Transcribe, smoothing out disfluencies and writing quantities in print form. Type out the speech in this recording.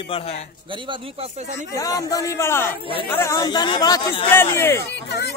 बढ़ा है, गरीब आदमी के पास पैसा नहीं। क्या आमदनी बढ़ा? अरे आमदनी बढ़ा किसके लिए?